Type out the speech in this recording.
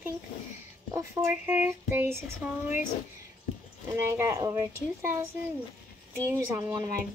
Think before her, 36 followers. And I got over 2,000 views on one of my